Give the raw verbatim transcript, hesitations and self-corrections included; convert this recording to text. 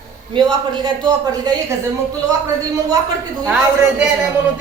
मी वापरली काय, तू वापरली काय, एकच आहे. मग तुला वापरायची, मग वापरते तू. आवरेज द्यायला म्हणून.